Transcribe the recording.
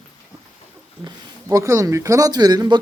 Bakalım bir kanat verelim. Bak.